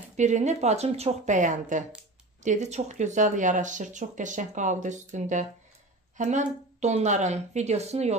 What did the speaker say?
Birini bacım çox bəyəndi. Dedi, çox gözəl yaraşır, çox qəşəng qaldı üstündə. Həmən donların videosunu.